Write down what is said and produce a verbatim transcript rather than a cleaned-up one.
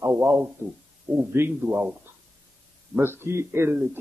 Ao alto ou vem do alto, mas que ele.